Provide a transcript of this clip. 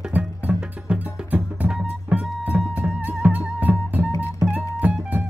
(no speech)